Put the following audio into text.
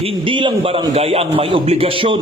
Hindi lang barangay ang may obligasyon.